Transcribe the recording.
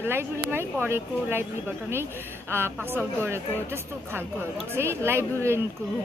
लाइब्रेरीमै पढेको, लाइब्रेरीबाट नै pass out गरेको त्यस्तो खालकोहरू चाहिँ लाइब्रेरियनको।